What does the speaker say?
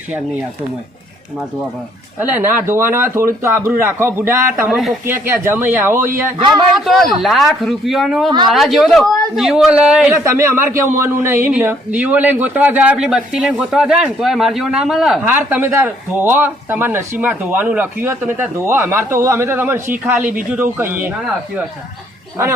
ખ્યાલ નહીં આવતો મોય તમારે જોવા પડે. એટલે ના ધોવાના હોય, થોડીક તો આબરૂ રાખો બુડા. તમે કોક કે કે જમાઈ આવો યાર. જમાઈ તો લાખ રૂપિયાનો મારા જેવો તો દીવો લઈ એટલે તમે અમારે કેવું માનવું નહીં એમ ને? દીવો લઈને ગોતવા જાય, પેલી બત્તી લઈને ગોતવા જાય ને તોય મારા જેવો ના મળે. હાર, તમે તાર ધોવો, તમારા નસીબમાં ધોવાનું લખ્યું હોય, તમે તાર ધોવો. અમાર તો અમે તો તમને શીખાલી, બીજું તો હું કહીએ. ના ના, સાચી વાત છે. અને.